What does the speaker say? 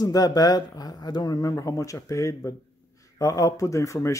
Isn't that bad. I don't remember how much I paid, but I'll put the information.